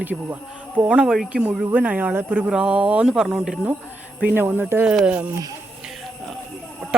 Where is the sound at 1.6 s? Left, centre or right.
Right.